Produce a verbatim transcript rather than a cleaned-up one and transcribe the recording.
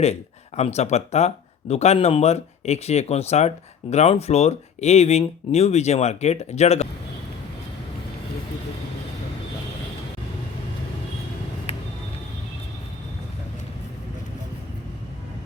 मिळेल. आमचा पत्ता: दुकान नंबर एकशे एकोणसाठ, ground floor, A wing, new Vijay market, Jalgaon.